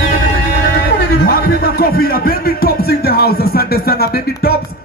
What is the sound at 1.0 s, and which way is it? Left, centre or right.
Speech, left.